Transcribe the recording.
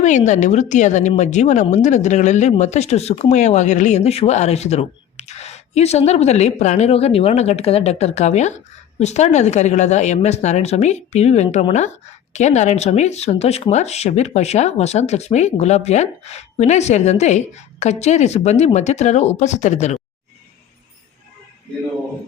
ಸೇವೆಯಿಂದ ನಿವೃತ್ತಿಯಾದ ನಿಮ್ಮ ಜೀವನ ಮುಂದಿನ ದಿನಗಳಲ್ಲಿ ಮತ್ತಷ್ಟು ಸುಖಮಯವಾಗಿರಲಿ ಎಂದು ಶುಭ ಹಾರೈಸಿದರು. ಈ ಸಂದರ್ಭದಲ್ಲಿ ಪ್ರಾಣಿರೋಗ ನಿವಾರಣಾ ಘಟಕದ ಡಾಕ್ಟರ್ ಕಾವ್ಯ, ವಿಸ್ತರಣಾಧಿಕಾರಿಗಳಾದ MS Narayanaswamy, PV Venkataramana, K Narayanaswamy, Santosh Kumar, Shabbir Pasha, Vasant Lakshmi, Gulab Jan, Vinay ಸೇರಿದಂತೆ ಕಚೇರಿ ಸಿಬ್ಬಂದಿ ಮತ್ತಿತರರು ಉಪಸ್ಥಿತರಿದ್ದರು. ನೀನು.